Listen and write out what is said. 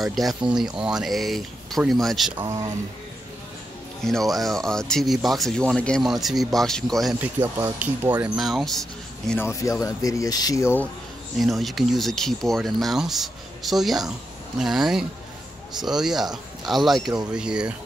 Are definitely on a pretty much, you know, a TV box. If you want a game on a TV box, you can go ahead and pick you up a keyboard and mouse. You know, if you have an Nvidia Shield, you know, you can use a keyboard and mouse. So yeah, all right. So yeah, I like it over here.